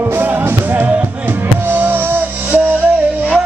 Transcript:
Sally.